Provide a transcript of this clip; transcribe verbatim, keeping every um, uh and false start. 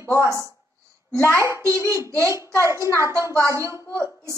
Boss live T V देखकर इन आतंकवादियों को।